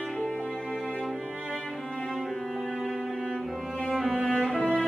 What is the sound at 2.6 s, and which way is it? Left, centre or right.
Music, centre.